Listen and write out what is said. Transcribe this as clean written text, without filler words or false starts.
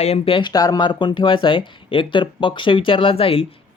IMP star mark करून ठेवायचा आहे. एकतर पक्ष विचारला जाईल.